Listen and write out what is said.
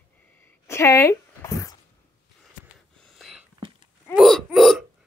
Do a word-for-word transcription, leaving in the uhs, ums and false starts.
K.